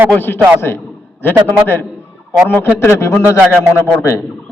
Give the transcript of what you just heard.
বৈশিষ্ট্য আছে যেটা তোমাদের কর্মক্ষেত্রে বিভিন্ন জায়গায় মনে পড়বে।